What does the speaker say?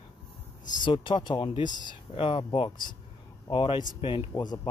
So total on this box, all I spent was about